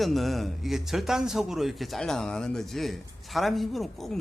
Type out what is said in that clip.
이게 절단석으로 이렇게 잘라 나가는 거지 사람 힘으로 꾹.